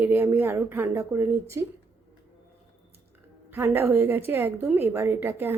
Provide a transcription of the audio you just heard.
আমি আরও ঠান্ডা করে নিচ্ছি। ঠান্ডা হয়ে গেছে একদম। এবার এটাকে